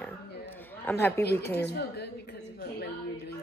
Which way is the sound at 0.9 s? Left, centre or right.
Centre.